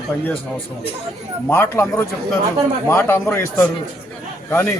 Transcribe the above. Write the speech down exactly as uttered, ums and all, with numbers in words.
పనిచేసిన అవసరం ఉంది. మాటలు అందరూ చెప్తారు, మాట అందరూ ఇస్తారు, కానీ.